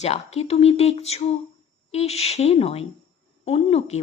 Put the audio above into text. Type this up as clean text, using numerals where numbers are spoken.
যাকে তুমি দেখছ এ সে নয়, অন্য কেউ।